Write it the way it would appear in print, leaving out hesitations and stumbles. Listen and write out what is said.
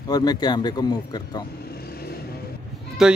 और मैं कैमरे को मूव करता हूँ। तो।